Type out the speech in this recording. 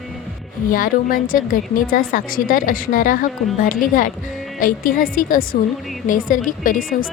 या रोमांचक घटनेचा साक्षीदार असणारा हा कुंभार्ली घाट ऐतिहासिक असून नैसर्गिक परिसंस्था.